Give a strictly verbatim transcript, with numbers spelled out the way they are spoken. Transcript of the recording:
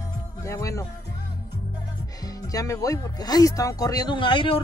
Ya bueno, ya me voy porque, ay, estaban corriendo un aire horrible.